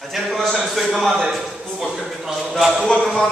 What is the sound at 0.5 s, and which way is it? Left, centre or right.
Speech, centre.